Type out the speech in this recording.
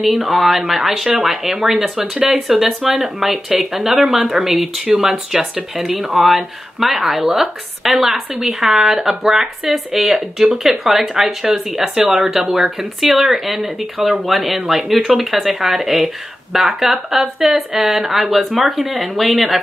On my eyeshadow, I am wearing this one today, so this one might take another month or maybe 2 months, just depending on my eye looks. And lastly, we had Abraxas, a duplicate product. I chose the Estée Lauder Double Wear Concealer in the color 1 in Light Neutral because I had a backup of this and I was marking it and weighing it.